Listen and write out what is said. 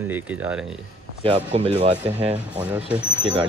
लेके जा रहे हैं। ये आपको मिलवाते हैं ऑनर से कि गाड़ी।